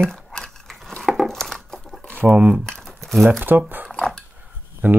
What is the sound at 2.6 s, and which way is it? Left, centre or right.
Crumpling, centre.